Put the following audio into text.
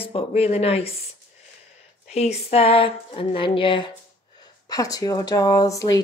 But really nice piece there. And then your patio doors lead.